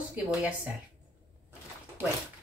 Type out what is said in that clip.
Que voy a hacer. Bueno.